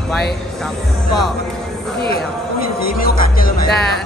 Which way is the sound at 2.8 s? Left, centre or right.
Left.